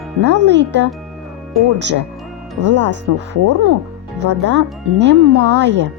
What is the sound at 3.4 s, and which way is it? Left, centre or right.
Speech, right.